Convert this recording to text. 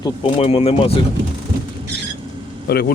Тут, по-моєму, нема цих регуляторів.